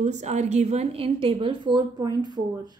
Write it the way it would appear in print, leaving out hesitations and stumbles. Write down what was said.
Are given in table 4.4.